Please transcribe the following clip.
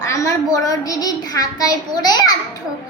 আমার বড় দিদি ঢাকায় পড়ে আর।